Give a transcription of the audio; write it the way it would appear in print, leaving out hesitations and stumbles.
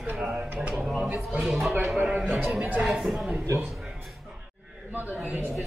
めちゃめちゃ休まないと。まだ入院してる。